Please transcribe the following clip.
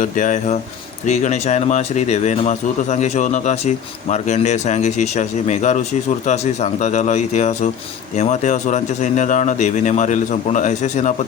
अध्याय. श्री गणेशाय नमः. श्री देवे नमः. सूत सांगे शौनकाशी, मार्कंडेय सांगे शिष्याशी, मेघा ऋषी सुरताशी सांगता झाला इतिहास. तेव्हा ते असुरांचे सैन्य जाण देवीने मारिले संपूर्ण. ऐसे सेनापती.